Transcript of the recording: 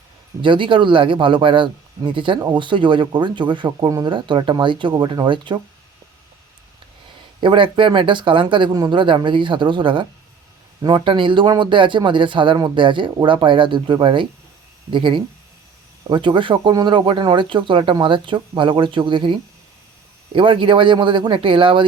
যদি কারুর লাগে ভালো পায়রা নিতে চান অবশ্যই যোগাযোগ করবেন। চোখের শখ করুন বন্ধুরা, তোলাটা মাদির চোখ, ওপরটা নরের চোখ। এবার এক পেয়ার ম্যাড্রাস কালাঙ্কা দেখুন বন্ধুরা, দাম রেখেছি 1700 টাকা। নটটা নীলদুমার মধ্যে আছে, মাদিরা সাদার মধ্যে আছে। ওরা পায়রা দুটো পায়রাই দেখে নিন। এবার চোখের শখ করুন বন্ধুরা, ওপরটা নরের চোখ, তলাটা মাদার চোখ, ভালো করে চোখ দেখে নিন। এবার গিরেবাজের মধ্যে দেখুন একটা এলাহাবাদী।